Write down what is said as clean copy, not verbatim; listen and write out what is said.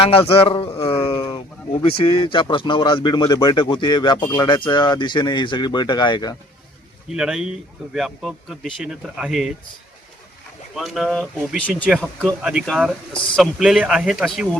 सांगाल सर, ओबीसीच्या प्रश्नावर आज बीडमध्ये बैठक होती, व्यापक लढ्याच्या दिशेने ही सगळी बैठक आहे का? ही लढाई व्यापक दिशेने तर आहेच, पण ओबीसींचे हक्क अधिकार संपलेले आहेत अशी.